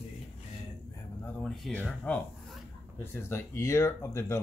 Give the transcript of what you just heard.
And we have another one here. Oh, this is the year of development.